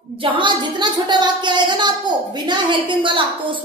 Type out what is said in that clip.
जहां जितना छोटा वाक्य आएगा ना आपको बिना हेल्पिंग वाला, तो।